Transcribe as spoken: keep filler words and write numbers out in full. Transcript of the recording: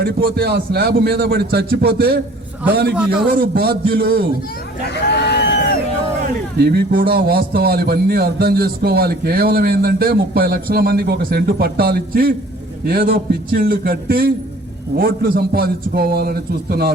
పడిపోతే, ఆ స్లాబ్ మీద పడి చచ్చిపోతే దానికి ఎవరు బాధ్యులు? ఇవి కూడా వాస్తవాలు. ఇవన్నీ అర్థం చేసుకోవాలి. కేవలం ఏంటంటే ముప్పై లక్షల మందికి ఒక సెంటు పట్టాలిచ్చి ఏదో పిచ్చిళ్ళు కట్టి ఓట్లు సంపాదించుకోవాలని చూస్తున్నారు.